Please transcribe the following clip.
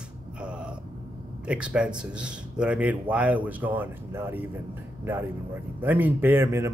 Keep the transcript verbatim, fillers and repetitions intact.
uh, expenses that I made while I was gone, not even, not even working. I mean, bare minimum.